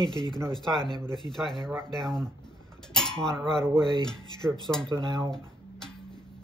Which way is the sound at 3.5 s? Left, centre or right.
Centre.